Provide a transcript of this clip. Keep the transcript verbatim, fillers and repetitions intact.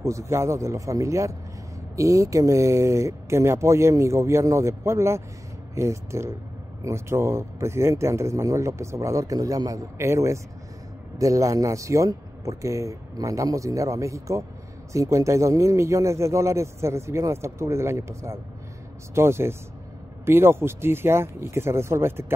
Juzgado de lo familiar y que me, que me apoye mi gobierno de Puebla, este, nuestro presidente Andrés Manuel López Obrador, que nos llama héroes de la nación, porque mandamos dinero a México. cincuenta y dos mil millones de dólares se recibieron hasta octubre del año pasado. Entonces, pido justicia y que se resuelva este caso.